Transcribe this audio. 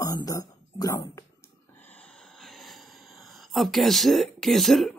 On the ground. अब कैसे केसर।